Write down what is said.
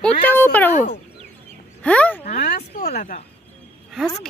ऊ त्यहाँ ऊ पर ऊ। हाँ? हाँस पो होला त। हाँस।